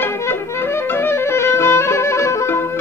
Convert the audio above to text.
(no speech)